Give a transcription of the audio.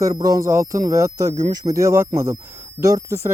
Bronz, altın veyahut da gümüş mü diye bakmadım. Dörtlü.